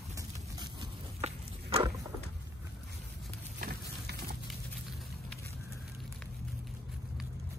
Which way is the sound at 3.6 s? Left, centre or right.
Right.